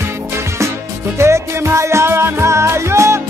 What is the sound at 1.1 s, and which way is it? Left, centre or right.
Music, right.